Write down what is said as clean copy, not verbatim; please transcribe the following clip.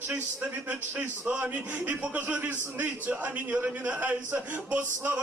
Чисте від нечистого, амінь, і покажу різницю, амінь, реміне ейсе, бо слава.